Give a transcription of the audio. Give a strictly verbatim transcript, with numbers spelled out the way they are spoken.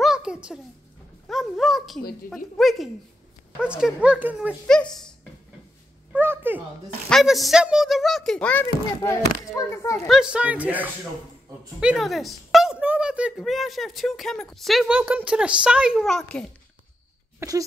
Rocket today. I'm Rocky with Wiggy. Let's get working with this rocket. Oh, this I've assembled the rocket. Well, I haven't yet, but it's work in progress. We're scientists. Reaction of, of two We know this. Don't know about the reaction of two chemicals. Say welcome to the Sci Rocket, which is